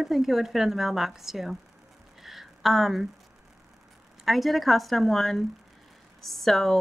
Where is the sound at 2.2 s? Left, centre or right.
Centre.